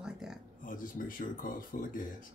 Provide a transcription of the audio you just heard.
Like that. I'll just make sure the car's full of gas.